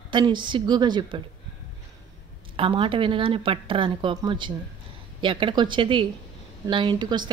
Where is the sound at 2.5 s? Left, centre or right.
Right.